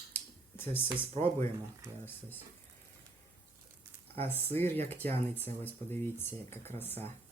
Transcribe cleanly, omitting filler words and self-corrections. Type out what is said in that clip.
Це все спробуємо. Зараз ось. А сир як тянеться, ось подивіться, яка краса.